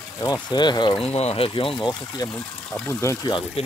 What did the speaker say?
É uma serra, uma região nossa que é muito abundante de água.